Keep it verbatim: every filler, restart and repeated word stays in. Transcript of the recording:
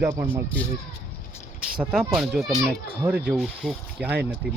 પણ મળતી હોય છે. છતાં પણ જો તમને ઘર જેવું સુખ ક્યાંય નથી.